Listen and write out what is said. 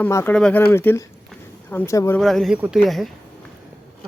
माकडं बघायला मिळतील. आमच्या बरोबर आलेली ही कुत्री आहे.